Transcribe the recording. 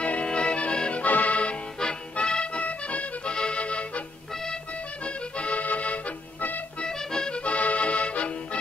(no speech)